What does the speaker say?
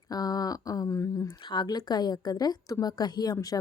ಹಾಗಲಕಾಯಿ ಹಾಕಿದ್ರೆ ತುಂಬ ಕಹಿ ಅಂಶ.